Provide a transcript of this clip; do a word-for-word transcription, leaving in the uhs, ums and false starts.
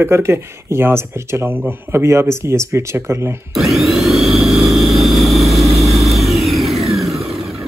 करके यहाँ से फिर चलाऊँगा। अभी आप इसकी ये स्पीड चेक कर लें।